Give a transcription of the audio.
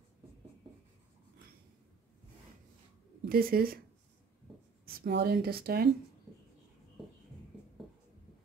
This is small intestine.